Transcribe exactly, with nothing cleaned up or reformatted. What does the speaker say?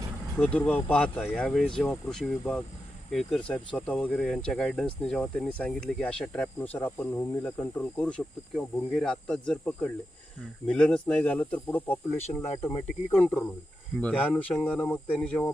प्रादुर्भाव पाहता यावेळेस जेव्हा कृषी विभाग, येळकर साहेब स्वतः वगैरे यांच्या गायडन्सने जेव्हा त्यांनी सांगितले की अशा ट्रॅपनुसार आपण हुमणीला कंट्रोल करू शकतो किंवा भुंगेरे आत्ताच जर पकडले, मिलनच नाही झालं तर पुढं पॉप्युलेशनला ऑटोमॅटिकली कंट्रोल होईल. त्या अनुषंगानं मग त्यांनी जेव्हा.